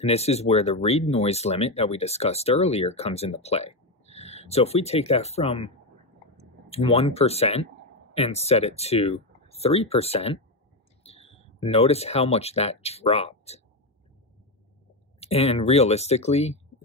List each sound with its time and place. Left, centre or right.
0.0 s speech: centre
6.7 s speech: centre
15.1 s speech: centre